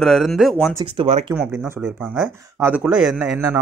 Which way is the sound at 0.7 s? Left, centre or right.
Centre.